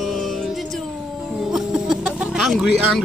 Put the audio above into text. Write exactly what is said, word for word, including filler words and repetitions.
Angry, angry.